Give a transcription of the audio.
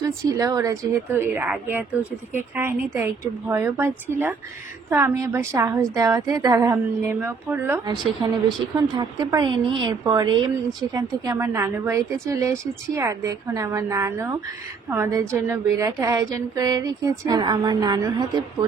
ছিল। ওরা যেহেতু এর আগে এত উঁচু থেকে খায়নি, তাই একটু ভয়ও পাচ্ছিল। তো আমি আবার সাহস দেওয়াতে তারা নেমেও পড়লো। আর সেখানে বেশিক্ষণ থাকতে পারিনি। এরপরে সেখান থেকে আমার নানু বাড়িতে চলে এসেছি। আর দেখুন আমার নানু আমাদের জন্য বিরাট আয়োজন করে রেখেছে। আর আমার নানুর হাতে